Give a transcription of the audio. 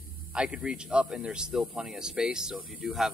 I could reach up and there's still plenty of space. So if you do have